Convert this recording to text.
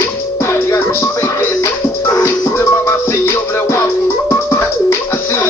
You gotta respect that. Little mama, I see you over there walking. I see you.